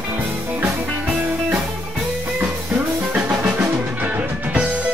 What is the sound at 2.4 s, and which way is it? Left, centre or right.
Music, right.